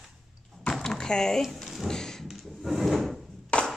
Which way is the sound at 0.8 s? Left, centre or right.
Centre.